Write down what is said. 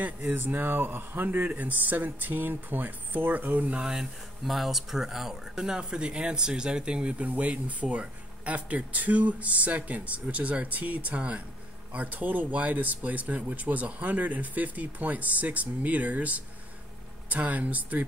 Is now 117.409 miles per hour. So now for the answers, everything we've been waiting for. After 2 seconds, which is our T time, our total Y displacement, which was 150.6 meters times 3.